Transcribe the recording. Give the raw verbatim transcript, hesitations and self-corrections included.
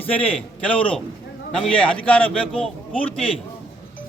ಸೇರಿ ಕೆಲವರು ನಮಗೆ ಅಧಿಕಾರ ಬೇಕು, ಪೂರ್ತಿ.